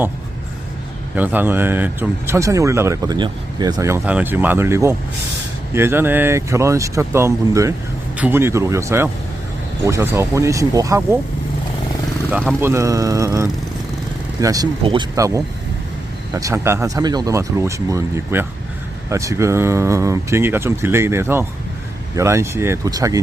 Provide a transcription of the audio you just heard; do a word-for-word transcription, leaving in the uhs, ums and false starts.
영상을 좀 천천히 올리려 그랬거든요. 그래서 영상을 지금 안 올리고 예전에 결혼시켰던 분들 두 분이 들어오셨어요. 오셔서 혼인신고하고 그다음 한 분은 그냥 신부 보고 싶다고 잠깐 한 삼 일 정도만 들어오신 분 있고요. 아, 지금 비행기가 좀 delay 돼서 열한 시에 도착이.